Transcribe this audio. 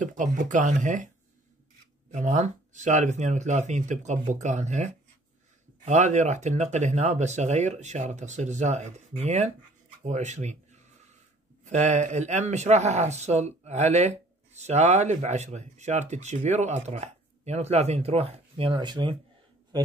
تبقى بمكانها، تمام، سالب 32 تبقى بمكانها، هذه راح تنقل هنا بس أغير اشارتها تصير زائد 22. فال M مش راح احصل على سالب 10، إشارة الكبير واطرح 32 تروح 22.